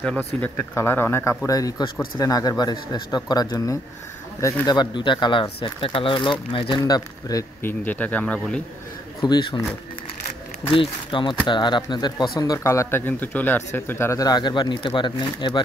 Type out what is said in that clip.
এটা হলো selected colour. অনেক আপুরাই রিকোয়েস্ট করছিলেন আগের বার স্টক করার জন্য। এটা কিন্তু আবার দুইটা কালার আছে। একটা কালার হলো magenta red pink, যেটাকে আমরা বলি, খুবই সুন্দর, খুবই চমৎকার। আর আপনাদের পছন্দের কালারটা কিন্তু চলে আসছে। তো যারা যারা আগের বার নিতে পারেন নাই, এবার।